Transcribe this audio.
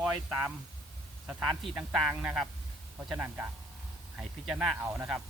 อยตาม สถานที่ต่างๆนะครับ เพราะฉะนั้นก็ ให้พิจารณาเอานะครับ